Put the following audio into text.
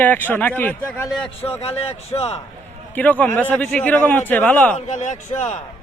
100 নাকি? খালি 100, খালি 100। কিরকম বেচা বিক্রি কিরকম হচ্ছে? ভালো? খালি 100।